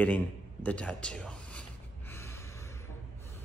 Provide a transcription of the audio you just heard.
Getting the tattoo.